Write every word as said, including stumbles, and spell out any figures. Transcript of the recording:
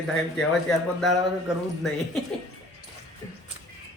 Time કહેવા ચાર પાંચ દાડા તો કરવું જ નહીં.